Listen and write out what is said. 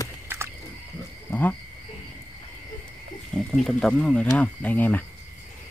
Đó. Tụm tụm tụm luôn rồi thấy không? Đây nghe mà.